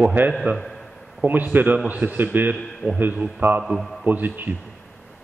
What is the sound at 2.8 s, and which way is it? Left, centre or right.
Speech, right.